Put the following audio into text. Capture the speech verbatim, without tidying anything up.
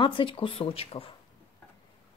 Кусочков.